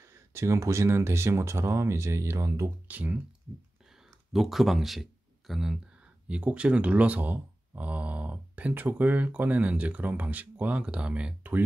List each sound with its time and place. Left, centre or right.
0.0 s speech: right
2.9 s speech: right
4.3 s speech: centre